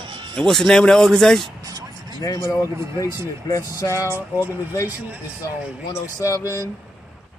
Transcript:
And what's the name of that organization? The name of the organization is Blessed Child Organization. It's on 107.